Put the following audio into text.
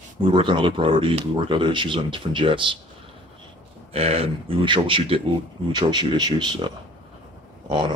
We work on other priorities. We work other issues on different jets, and we would troubleshoot issues on.